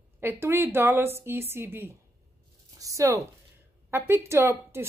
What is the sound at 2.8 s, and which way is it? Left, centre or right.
A woman's voice, right.